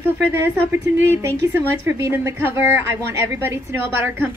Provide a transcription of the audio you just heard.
For this opportunity. Thank you so much for being in the cover. I want everybody to know about our company.